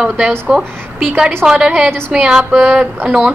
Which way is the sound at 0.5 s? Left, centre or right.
Centre.